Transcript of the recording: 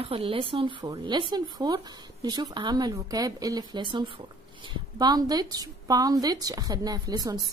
ناخد lesson 4. Lesson 4 نشوف اهم ال vocab اللي في lesson 4. Bandage، bandage اخدناها في lesson.